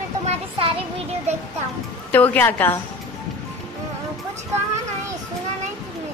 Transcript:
मैं तुम्हारी सारी वीडियो देखता हूँ। तो क्या कहा? कुछ कहा नहीं, सुना नहीं तुमने।